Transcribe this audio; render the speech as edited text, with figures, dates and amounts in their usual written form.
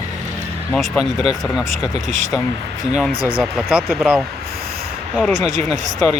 Mąż pani dyrektor na przykład jakieś tam pieniądze za plakaty brał. No różne dziwne historie.